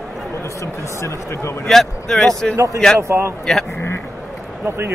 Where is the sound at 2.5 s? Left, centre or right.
Right.